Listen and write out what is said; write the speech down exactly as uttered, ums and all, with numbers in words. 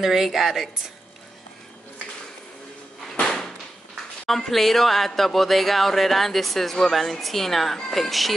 The egg addict. On Plato at the Bodega Aurrera, and this is what Valentina picked. She